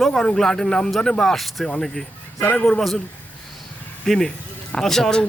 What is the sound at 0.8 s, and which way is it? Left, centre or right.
Speech, centre.